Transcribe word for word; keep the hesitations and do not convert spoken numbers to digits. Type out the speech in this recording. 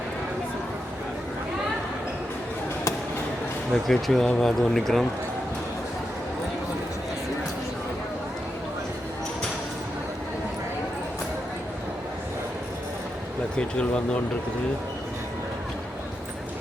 லக்கேஜுக்காக பார்த்து நிற்கிறோம். லக்கேஜ்கள் வந்து கொண்டிருக்குது.